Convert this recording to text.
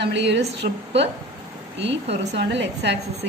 നമ്മൾ ഈ ഒരു സ്ട്രിപ്പ് ഈ horizontal X axis.